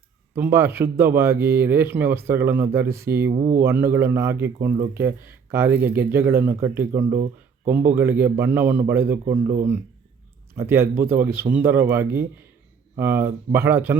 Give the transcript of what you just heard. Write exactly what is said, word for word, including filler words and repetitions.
ತುಂಬ ಶುದ್ಧವಾಗಿ ರೇಷ್ಮೆ ವಸ್ತ್ರಗಳನ್ನು ಧರಿಸಿ, ಹೂವು ಹಣ್ಣುಗಳನ್ನು ಹಾಕಿಕೊಂಡು, ಕೆ ಕಾಲಿಗೆ ಗೆಜ್ಜೆಗಳನ್ನು ಕಟ್ಟಿಕೊಂಡು, ಕೊಂಬುಗಳಿಗೆ ಬಣ್ಣವನ್ನು ಬಳಿದುಕೊಂಡು ಅತಿ ಅದ್ಭುತವಾಗಿ ಸುಂದರವಾಗಿ ಬಹಳ ಚೆನ್ನ.